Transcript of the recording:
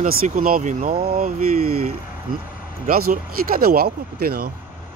599. Gasolina. E cadê o álcool? Não tem não.